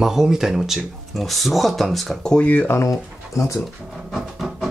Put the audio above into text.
魔法みたいに落ちる。もうすごかったんですから。こういう、なんつうの。